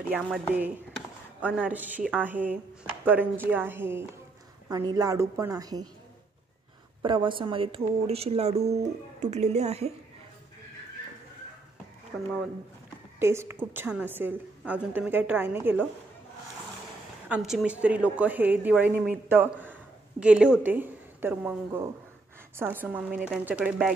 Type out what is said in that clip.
यामध्ये अनारशी आहे, करंजी आहे आणि लाडू पण आहे. प्रवासामध्ये थोडीशी लाडू तुटलेले आहे, पण मग टेस्ट खूप छान असेल. अजून तर मी काही ट्राय नाही केलं. आमचे मिस्त्री लोक हे दिवाळीनिमित्त गेले होते, तर मग सासू मम्मीने त्यांच्याकडे बॅग.